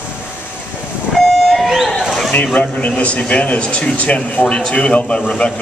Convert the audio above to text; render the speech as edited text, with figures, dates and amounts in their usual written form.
The meet record in this event is 2:10.42, held by Rebecca.